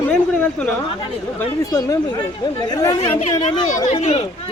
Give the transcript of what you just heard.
మేము కూడా వెళ్తున్నాం, బండి తీసుకొని మేము.